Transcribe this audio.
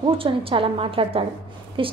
కూర్చొని చాలా మాట్లాడతాడు.